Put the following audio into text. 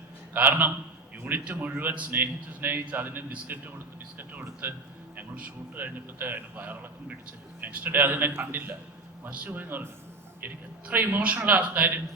കാരണം യൂണിറ്റ് മുഴുവൻ സ്നേഹിച്ച് സ്നേഹിച്ച് അതിന് ബിസ്ക്കറ്റ് കൊടുത്ത് ബിസ്ക്കറ്റ് കൊടുത്ത് ഞങ്ങൾ ഷൂട്ട് കഴിഞ്ഞപ്പോഴത്തെ അതിന് വയറിളക്കം പിടിച്ച് നെക്സ്റ്റ് ഡേ അതിനെ കണ്ടില്ല, മരിച്ചുപോയെന്ന് പറഞ്ഞു. എനിക്ക് എത്ര ഇമോഷണൽ ആ കാര്യം.